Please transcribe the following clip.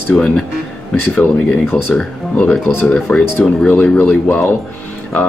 Doing, let me see if it'll let me get any closer, a little bit closer there for you. It's doing really, really well.